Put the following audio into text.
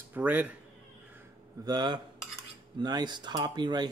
Spread the nice topping right